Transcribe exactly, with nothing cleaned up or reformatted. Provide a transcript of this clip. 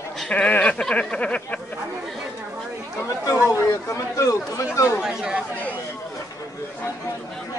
Coming through over here, coming through, coming through.